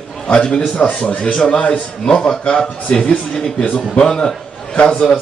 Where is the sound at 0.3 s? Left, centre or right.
Left.